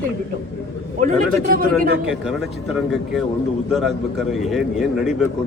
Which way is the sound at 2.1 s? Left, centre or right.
Centre.